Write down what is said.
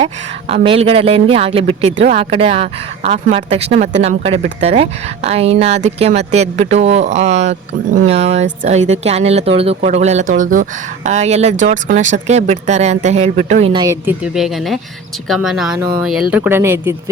ಆ ಮೇಲ್ಗಡೆ ಲೈನ್ಗೆ ಆಗಲೇ ಬಿಟ್ಟಿದ್ರು. ಆ ಕಡೆ ಆಫ್ ಮಾಡಿದ ತಕ್ಷಣ ಮತ್ತೆ ನಮ್ಮ ಕಡೆ ಬಿಡ್ತಾರೆ. ಇನ್ನು ಅದಕ್ಕೆ ಮತ್ತೆ ಎದ್ಬಿಟ್ಟು ಇದು ಕ್ಯಾನೆಲ್ಲ ತೊಳೆದು, ಕೊಡಗಳೆಲ್ಲ ತೊಳೆದು, ಎಲ್ಲ ಜೋಡಿಸ್ಕೊಳೋಷ್ಟೊತ್ತಿಗೆ ಬಿಡ್ತಾರೆ ಅಂತ ಹೇಳಿಬಿಟ್ಟು ಇನ್ನು ಎದ್ದಿದ್ವಿ ಬೇಗನೆ. ಚಿಕ್ಕಮ್ಮ, ನಾನು ಎಲ್ಲರೂ ಕೂಡ ಎದ್ದಿದ್ವಿ.